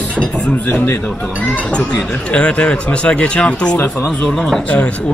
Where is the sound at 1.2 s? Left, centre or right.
Left.